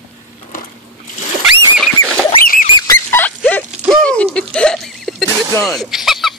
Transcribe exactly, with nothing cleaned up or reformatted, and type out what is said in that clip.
Get it done.